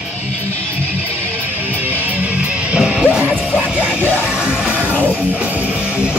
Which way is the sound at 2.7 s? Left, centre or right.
Centre.